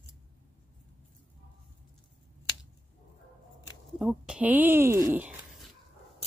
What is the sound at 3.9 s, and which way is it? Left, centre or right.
Speech, centre.